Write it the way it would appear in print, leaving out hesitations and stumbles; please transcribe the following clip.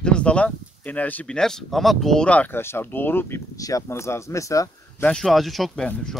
Dala enerji biner ama doğru arkadaşlar, doğru bir şey yapmanız lazım. Mesela ben şu ağacı çok beğendim. Şu